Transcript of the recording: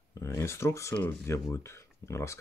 Инструкцию, где будет рассказано.